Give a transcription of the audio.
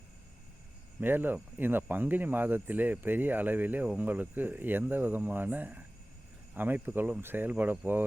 மேலும் இந்த பங்குனி மாதத்திலே பெரிய அளவிலே உங்களுக்கு எந்த விதமான அமைப்புகளும் செயல்பட.